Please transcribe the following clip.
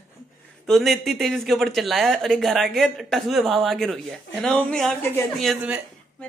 तो उसने इतनी तेज इसके ऊपर चिल्लाया और ये घर आके टसुए भाव आके रोई है। है ना मम्मी, आप क्या कहती हैं इसमें?